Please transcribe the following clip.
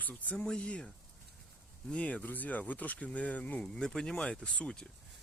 Це моє. Ні, друзі, ви трошки не, ну, не розумієте суті.